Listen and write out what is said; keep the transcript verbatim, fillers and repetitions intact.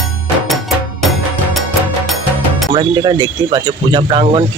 তোমরা কিন্তু এখানে দেখতেই পাচ্ছ পূজা প্রাঙ্গণ।